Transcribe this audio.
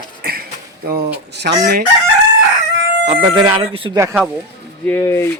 তো সামনে আপনাদের আরো কিছু দেখাবো যে।